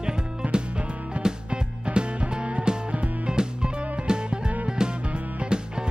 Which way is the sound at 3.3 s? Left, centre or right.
Right.